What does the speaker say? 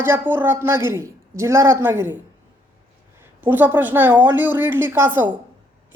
राजापूर, रत्नागिरी, जिल्हा रत्नागिरी. पुढचा प्रश्न आहे, ऑलिव्ह रिडली कासव.